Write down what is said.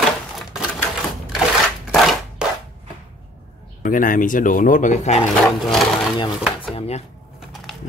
Cái này mình sẽ đổ nốt vào cái khay này luôn cho anh em và các bạn xem nhé.